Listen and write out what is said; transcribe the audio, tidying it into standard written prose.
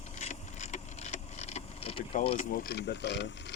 But the cow is working better. Eh?